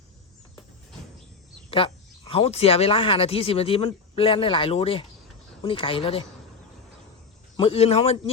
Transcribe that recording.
ก็เขาเสียเวลา5 นาที10 นาทีมันแล่นได้หลายโลเด้ มันนี่ไกลแล้วเด้ มื้ออื่นเขามา